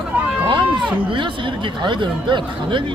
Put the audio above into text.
다음 선거에서 이렇게 가야 되는데 탄핵이.